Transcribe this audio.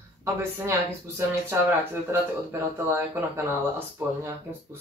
Aby se nějakým způsobem mě třeba vrátili teda ty odběratelé jako na kanále, aspoň nějakým způsobem.